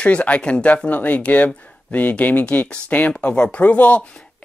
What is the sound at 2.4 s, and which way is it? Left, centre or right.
Speech, left.